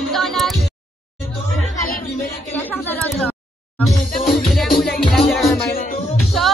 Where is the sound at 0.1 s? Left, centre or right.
Centre.